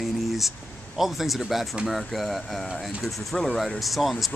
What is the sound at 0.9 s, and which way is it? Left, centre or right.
Speech, centre.